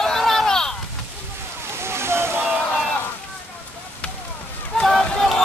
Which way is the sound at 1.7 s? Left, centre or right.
Right.